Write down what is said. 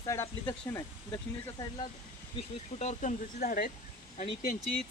Side आपली दक्षिण आहे. दक्षिणेच्या साईडला 20-20 फुटावर कंजाची झाडं आहेत आणि त्यांची.